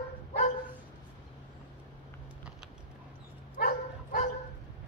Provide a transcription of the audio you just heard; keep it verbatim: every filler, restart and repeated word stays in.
(no speech)